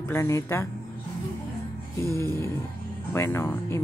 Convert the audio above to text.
Planeta. Y bueno, y